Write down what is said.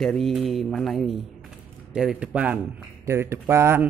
Dari mana ini? Dari depan. Dari depan.